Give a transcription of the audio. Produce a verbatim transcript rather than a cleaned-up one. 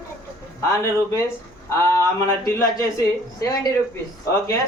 Hundred rupees. మన టిల్లు వచ్చేసి seventy rupees. Okay.